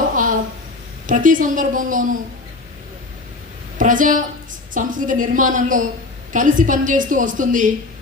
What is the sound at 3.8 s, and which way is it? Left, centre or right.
A woman's voice, right.